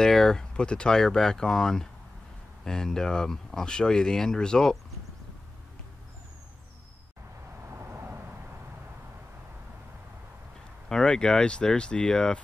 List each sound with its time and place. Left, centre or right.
0.0 s speech: centre
7.6 s vehicle: right
10.9 s speech: centre